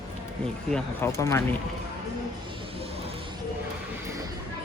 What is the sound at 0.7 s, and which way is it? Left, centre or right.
Speech, centre.